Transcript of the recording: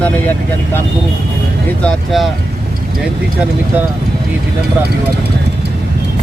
या ठिकाणी काम करू, हेच आजच्या जयंतीच्या निमित्तानं मी विनम्र अभिवादन करतो.